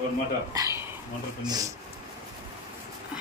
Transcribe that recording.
मटर, मटर पनीर।